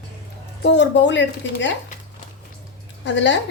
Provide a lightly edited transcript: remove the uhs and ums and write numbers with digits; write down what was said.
இப்போது ஒரு பவுல் எடுத்துக்கோங்க. அதில்